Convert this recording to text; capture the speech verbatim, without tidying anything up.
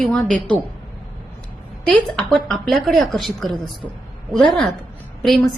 किंवा देतो तेच आपण आपल्याकडे आकर्षित करत असतो. उदाहरणार्थ, प्रेम.